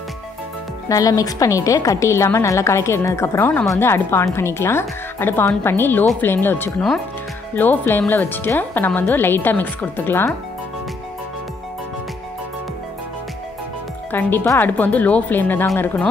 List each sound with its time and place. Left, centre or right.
0.8 s a woman's voice: centre
14.1 s a woman's voice: centre